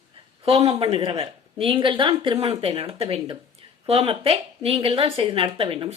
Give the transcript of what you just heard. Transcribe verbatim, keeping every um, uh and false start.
ஹோமம் பண்ணுகிறவர், நீங்கள் தான் திருமணத்தை நடத்த வேண்டும், ஹோமத்தை நீங்கள் தான் செய்து நடத்த வேண்டும்.